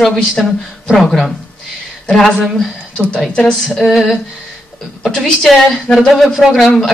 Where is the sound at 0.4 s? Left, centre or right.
Centre.